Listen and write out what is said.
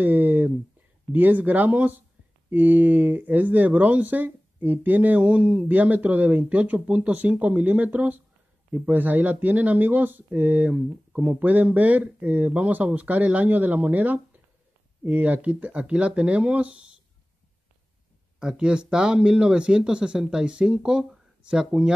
De 10 gramos y es de bronce y tiene un diámetro de 28.5 milímetros. Y pues ahí la tienen, amigos. Como pueden ver, vamos a buscar el año de la moneda. Y aquí la tenemos. Aquí está, 1965. Se acuñaron.